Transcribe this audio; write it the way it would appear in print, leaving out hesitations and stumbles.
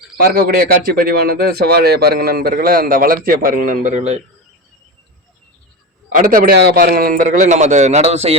பார்க்கக்கூடிய காட்சி பதிவானது செவ்வாழையை பாருங்க நண்பர்களே, அந்த வளர்ச்சியை பாருங்க நண்பர்களே. அடுத்தபடியாக பாருங்கள் நண்பர்களே, நமது நடவு செய்ய.